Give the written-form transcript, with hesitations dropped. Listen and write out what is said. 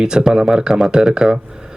Pana Marka Materka.